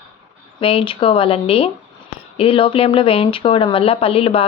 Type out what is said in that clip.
వేయించుకోవాలండి. ఇది లో ఫ్లేమ్లో వేయించుకోవడం వల్ల పల్లీలు బాగా